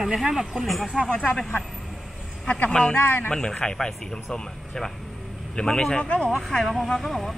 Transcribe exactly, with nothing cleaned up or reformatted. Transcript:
แต่ถ้าแบบคนไหนเขาชอบเขาจะเอาไปผัด ผัดกะเพราได้นะ มันเหมือนไข่ไปสีส้มๆอ่ะใช่ป่ะ หรือมันไม่ใช่ บางคนเขาก็บอกว่าไข่บางคนเขาก็บอกว่า